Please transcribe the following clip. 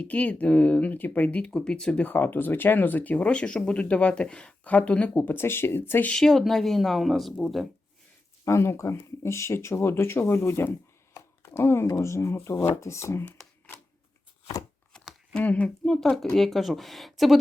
Ну, типа, йдіть, купіть собі хату. Звичайно, за ті гроші, що будуть давати, хату не купить. Це ще одна війна у нас буде. А ну-ка, ще чого, до чого людям? Ой, Боже, готуватися. Угу. Ну так, я й кажу. Це буде.